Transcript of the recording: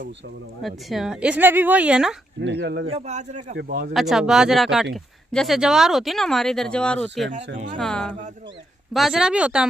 अच्छा, इसमें भी वही है ना? अच्छा, बाजरा काट के, जैसे ज्वार होती है ना हमारे इधर, ज्वार होती है। हाँ, बाजरा भी होता है।